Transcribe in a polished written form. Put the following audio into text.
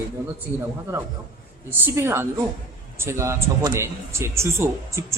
면허증이라고 하더라고요. 10일 안으로 제가 적어낸 제 주소, 집.